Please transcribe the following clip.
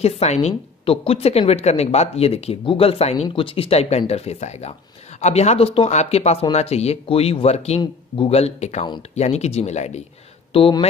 Sign in, तो कुछ second wait करने के बाद ये देखिए Google sign in कुछ इस टाइप का इंटरफेस आएगा। अब यहाँ दोस्तों आपके पास होना चाहिए कोई working Google account यानी कि जीमेल आईडी। तो मैं